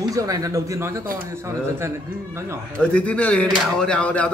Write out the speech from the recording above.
Uống rượu này là đầu tiên nói rất to, nhưng sau là dần dần là cứ nói nhỏ thôi. Thì tí nữa thì đèo.